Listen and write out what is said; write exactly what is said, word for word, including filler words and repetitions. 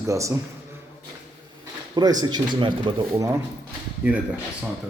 Qalsın. Bura isə ikinci mərtəbədə olan yenə də sanitar.